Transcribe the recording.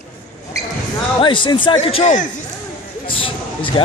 Nice inside control. He's got.